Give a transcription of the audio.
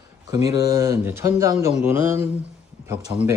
금일은 이제 천장 정도는 벽 정배.